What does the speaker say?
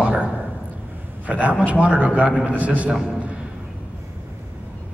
Water. For that much water to have gotten into the system,